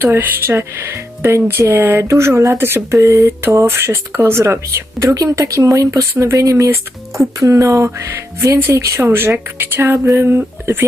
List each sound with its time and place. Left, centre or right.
0.0 s speech: right
9.0 s speech: right